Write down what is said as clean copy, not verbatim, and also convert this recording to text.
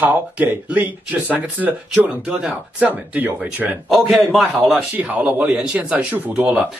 好给力这三个字就能得到咱们的优惠券。OK，买好了，洗好了，我脸现在舒服多了。